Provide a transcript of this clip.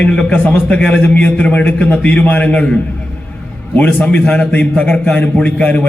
ങ്ങളിലൊക്കെ സമസ്ത കേരള ജംഇയ്യത്തുൽ ഉലമ എടുക്കുന്ന തീരുമാനങ്ങൾ ഒരു സംവിധാനത്തെയും തകർക്കാനും പൊളിക്കാനും.